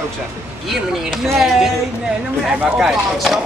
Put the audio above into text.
Ook zeggen. Hier meneer de gemeente. Nee, nee, dan moet je even Maar kijk, ik snap.